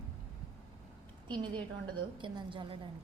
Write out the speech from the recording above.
తినేది ఏటి ఉండదు కింద చల్లడానికి.